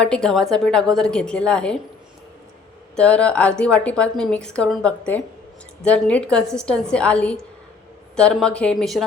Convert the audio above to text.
वाटी गव्हाचा पीठ अगोदर घेतलेला आहे, तर अर्धी वाटी परत मी मिक्स करून बघते. जर नीट कन्सिस्टन्सी आली तर मग हे मिश्रण.